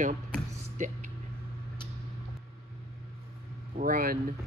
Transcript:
Jump, stick. Run.